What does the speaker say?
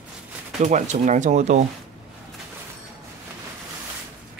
Giúp bạn chống nắng trong ô tô.